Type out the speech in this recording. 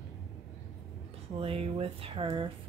Play with her.